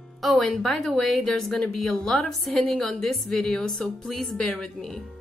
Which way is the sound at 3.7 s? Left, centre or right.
Centre.